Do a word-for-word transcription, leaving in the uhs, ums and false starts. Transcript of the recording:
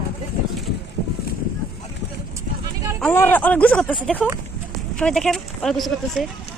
আল্লাহ, ওরা, ওরা গুছু করতেছে, দেখো সবাই দেখেন, ওরা গুছু করতেছে।